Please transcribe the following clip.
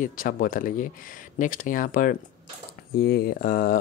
अच्छा बोतल है ये। नेक्स्ट यहाँ पर ये।